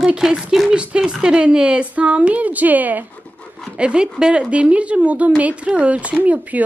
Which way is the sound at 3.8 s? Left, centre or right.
Centre.